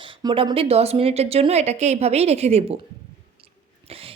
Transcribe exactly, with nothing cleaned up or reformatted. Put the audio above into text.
মোটামুটি দশ মিনিটের জন্য এটাকে এইভাবেই রেখে দেবো।